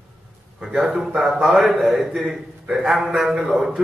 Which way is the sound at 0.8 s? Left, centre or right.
Centre.